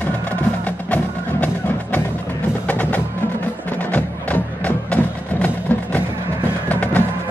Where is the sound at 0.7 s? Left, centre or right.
Left.